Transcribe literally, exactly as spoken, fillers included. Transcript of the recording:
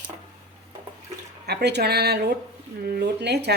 આપણે ચણાના લોટ લોટને.